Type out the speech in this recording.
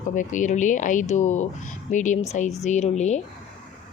ಈರುಳ್ಳಿ 5 medium size ಈರುಳ್ಳಿ.